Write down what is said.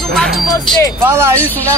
Mato você. Fala isso, né?